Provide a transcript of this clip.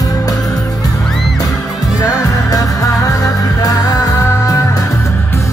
Hinahanap-hanap kita.